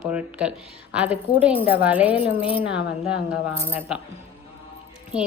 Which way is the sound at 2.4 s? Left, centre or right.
Left.